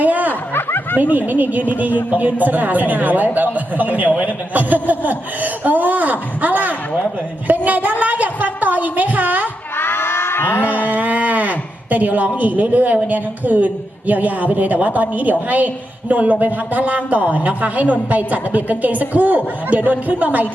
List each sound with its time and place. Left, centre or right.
0.0 s snicker: right
0.5 s snicker: left
1.3 s a woman's voice: right
9.7 s a sound: left
10.7 s a sound: right
12.4 s a woman's voice: right